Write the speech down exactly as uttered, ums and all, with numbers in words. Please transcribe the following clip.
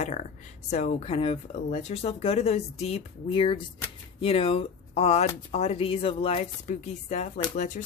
So kind of let yourself go to those deep, weird, you know, odd oddities of life, spooky stuff. Like let yourself